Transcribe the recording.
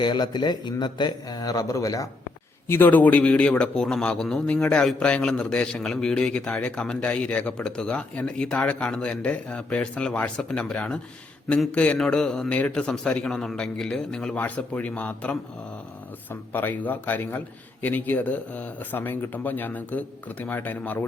കേരളത്തിലെ ഇന്നത്തെ റബ്ബർ വില. ഇതോടുകൂടി വീഡിയോ ഇവിടെ പൂർണ്ണമാകുന്നു. നിങ്ങളുടെ അഭിപ്രായങ്ങളും നിർദ്ദേശങ്ങളും വീഡിയോയ്ക്ക് താഴെ കമൻറ്റായി രേഖപ്പെടുത്തുക. ഈ താഴെ കാണുന്നത് എന്റെ പേഴ്സണൽ വാട്സപ്പ് നമ്പറാണ്. നിങ്ങൾക്ക് എന്നോട് നേരിട്ട് സംസാരിക്കണമെന്നുണ്ടെങ്കിൽ നിങ്ങൾ വാട്സപ്പ് വഴി മാത്രം പറയുക കാര്യങ്ങൾ. എനിക്ക് അത് സമയം കിട്ടുമ്പോൾ ഞാൻ നിങ്ങൾക്ക് കൃത്യമായിട്ട് അതിന് മറുപടി.